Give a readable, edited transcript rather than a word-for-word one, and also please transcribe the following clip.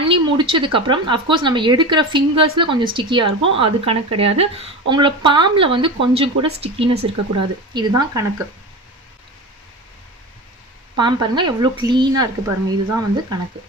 பண்ணி முடிச்சதுக்கப்புறம் அஃப்கோர்ஸ் நம்ம எடுக்கிற ஃபிங்கர்ஸில் கொஞ்சம் ஸ்டிக்கியாக இருக்கும், அது கணக்கு கிடையாது. உங்களோட பாம்பில் வந்து கொஞ்சம் கூட ஸ்டிக்கினஸ் இருக்கக்கூடாது, இதுதான் கணக்கு. பாம் பாருங்கள் எவ்வளோ க்ளீனாக இருக்குது பாருங்கள், இதுதான் வந்து கணக்கு.